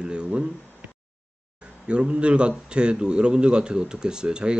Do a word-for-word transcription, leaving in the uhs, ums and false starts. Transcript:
내용은 여러분들 같아도 여러분들 같아도 어떻겠어요? 자기가.